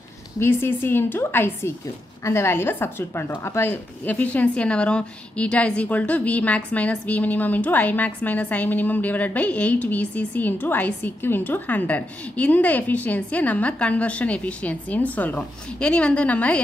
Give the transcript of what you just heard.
VCC into ICQ. அந்த வேல்யூவை substitute பண்ணுறோம். அப்போ எஃபிஷியன்சி என்ன வரும்? Eta is equal to V max minus V minimum into I max minus I minimum divided by 8 VCC into ICQ into 100. இந்த எஃபிஷியன்சியை நம்ம conversion எஃபிஷியன்சின்னு சொல்கிறோம். இனி வந்து நம்ம